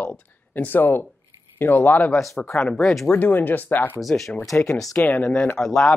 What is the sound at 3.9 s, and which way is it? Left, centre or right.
Speech, centre.